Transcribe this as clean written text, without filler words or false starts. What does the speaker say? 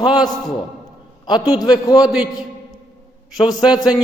Багатство. А тут виходить, що все це.